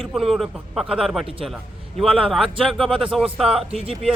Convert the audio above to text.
తీర్పును కూడా పక్కదారి పట్టించేలా. ఇవాళ రాజ్యాంగబద్ధ సంస్థ టీజీపీఎస్సీ.